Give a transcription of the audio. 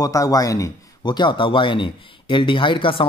होता है YNA, वो क्या होता है YNA। Aldehyde का।